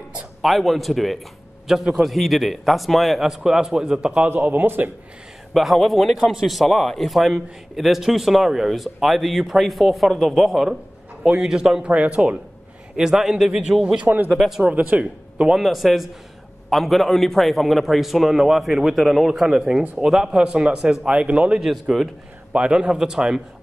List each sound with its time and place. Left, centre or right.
0.4 s a man's voice: centre
4.4 s speech: right
5.5 s a man's voice: centre
11.8 s speech: right
12.9 s a man's voice: centre
14.0 s speech: right
14.6 s speech: right
15.5 s a man's voice: centre
21.1 s speech: right
21.5 s a man's voice: centre
22.5 s a man's voice: right